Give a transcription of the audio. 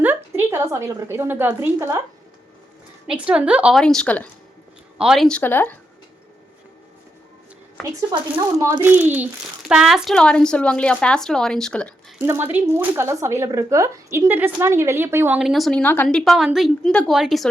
வந்து three colours available இருக்குது. இது ஒன்று green colour, next வந்து orange colour. Next பார்த்தீங்கன்னா ஒரு மாதிரி பேஸ்டல் ஆரஞ்சு சொல்லுவாங்க இல்லையா, pastel orange colour. இந்த மாதிரி மூணு கலர்ஸ் அவைலபிள் இருக்குது. இந்த ட்ரெஸ்லாம் நீங்கள் வெளியே போய் வாங்குனீங்கன்னு சொன்னீங்கன்னா கண்டிப்பாக வந்து இந்த குவாலிட்டி.